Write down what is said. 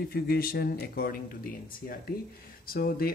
Centrifugation according to the NCERT. So they